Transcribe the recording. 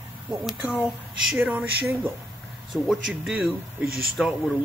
What we call shit on a shingle. So what you do is you start with a